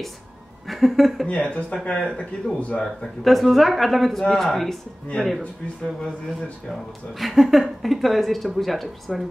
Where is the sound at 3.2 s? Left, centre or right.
Centre.